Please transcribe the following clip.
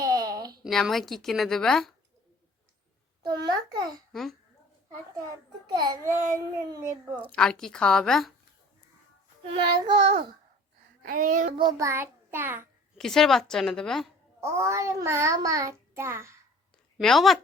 নিয়ে আমাকে কি কিনে দেবে? তোমাকে হুম। হাতে হাতে কেন এনে নেবো। আর কি খাওয়াবে? মাগো, আমি নেবো বাচ্চা। কিসের বাচ্চা এনে দেবে? ওর মা বাচ্চা। মেয়েও বাচ্চা।